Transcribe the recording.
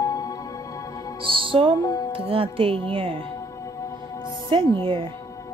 Sòm 31. Senyè.